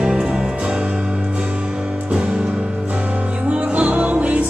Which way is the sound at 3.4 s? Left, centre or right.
Right.